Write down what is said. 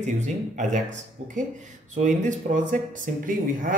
Using Ajax. Okay, so in this project simply we have